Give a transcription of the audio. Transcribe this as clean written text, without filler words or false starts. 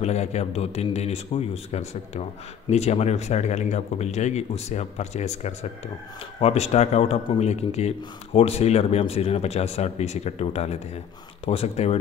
लगा के आप 2-3 दिन इसको यूज़ कर सकते हो। नीचे हमारे वेबसाइट का लिंक आपको मिल जाएगी, उससे आप परचेज़ कर सकते हो। वहाँ पर स्टॉक आउट आपको मिले क्योंकि होल सेलर भी हमसे जो है 50-60 पीस इकट्ठे उठा लेते हैं। तो हो सकता है।